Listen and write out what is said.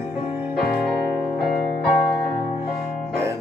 Men.